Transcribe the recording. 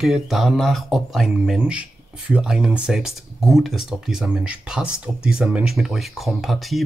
Danach, ob ein Mensch für einen selbst gut ist, ob dieser Mensch passt, ob dieser Mensch mit euch kompatibel